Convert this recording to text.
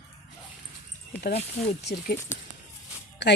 இப்போ தான் பூ வச்சிருக்கு. காய்.